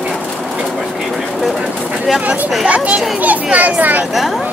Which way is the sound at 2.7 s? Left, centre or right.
Right.